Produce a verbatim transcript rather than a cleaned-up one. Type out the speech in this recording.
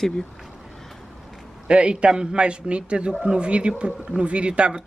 Uh, e está muito mais bonita do que no vídeo, porque no vídeo estava.